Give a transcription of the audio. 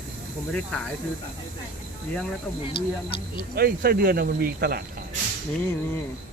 ผมไม่ได้ขายคือเลี้ยงแล้วก็หมุนเวียน เอ้ยไส้เดือนน่ะมันมีตลาดขาย นี่